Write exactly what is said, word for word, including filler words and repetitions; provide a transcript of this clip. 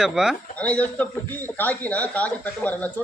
అబ్బా. అన్న, ఇది వచ్చేటప్పటికి కాకినా కాకి పెట్టమరన్న.